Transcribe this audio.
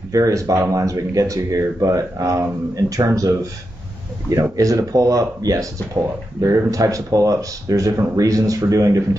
Various bottom lines we can get to here, but in terms of, is it a pull-up? Yes, it's a pull-up. There are different types of pull-ups. There's different reasons for doing different